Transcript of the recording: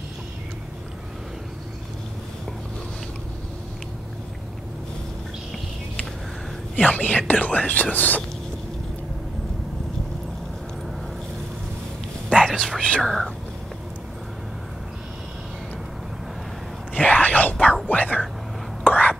Yummy and delicious. That is for sure. Yeah, I hope our weather